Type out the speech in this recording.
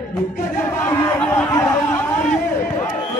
गजब।